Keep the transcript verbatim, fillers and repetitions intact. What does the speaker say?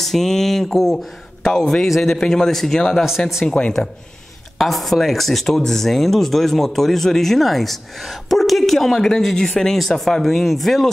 cinco, talvez aí depende de uma descidinha, ela dá cento e cinquenta. A Flex, estou dizendo os dois motores originais. Por que que há uma grande diferença, Fábio, em velocidade?